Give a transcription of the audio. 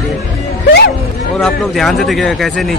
और आप लोग ध्यान से देखिएगा कैसे नीचे।